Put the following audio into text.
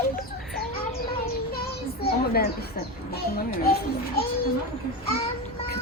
Ama ben işte dokunamıyorum.